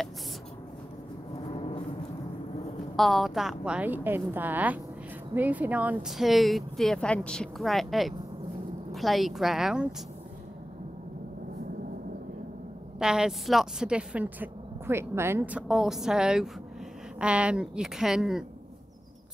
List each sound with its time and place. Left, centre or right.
3.0 s a woman's voice: centre
13.0 s speech: centre